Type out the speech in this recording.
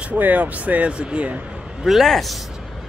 12 says again, blessed.